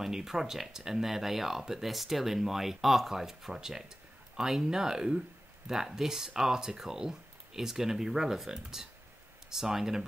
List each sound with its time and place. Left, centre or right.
0.0 s speech: centre